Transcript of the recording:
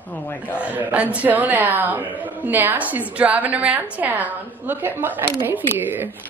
Oh my god. Until now. Now she's driving around town. Look at what I made for you.